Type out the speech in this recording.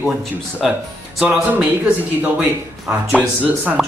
92。所以老师每一个星期都会准时上。